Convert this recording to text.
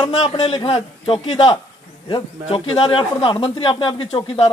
करना अपने लिखना चौकीदार, यार, चौकीदार यार, प्रधानमंत्री अपने आप गी चौकीदार।